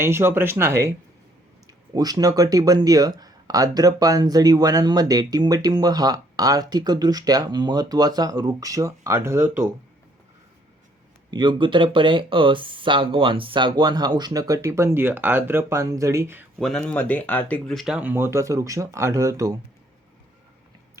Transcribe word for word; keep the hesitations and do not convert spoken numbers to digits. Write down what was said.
ऐंशीवा प्रश्न आहे, उष्णकटिबंधीय आर्द्र पानझडी वनांमध्ये टिंबटिंब हा आर्थिकदृष्ट्या महत्त्वाचा वृक्ष आढळतो. योग्य उत्तर पर्याय अ सागवान. सागवान हा उष्णकटिबंधीय आर्द्र पानझडी वनांमध्ये आर्थिकदृष्ट्या महत्त्वाचा वृक्ष आढळतो.